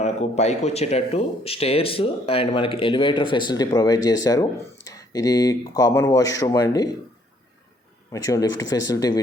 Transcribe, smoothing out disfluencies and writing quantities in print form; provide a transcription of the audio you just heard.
మనకు పైకి వచ్చేటట్టు స్టేర్స్ అండ్ మనకి elevator facility provide చేశారు. ఇది కామన్ వాష్రూమ్ అండి. కొంచెం లిఫ్ట్ ఫెసిలిటీ.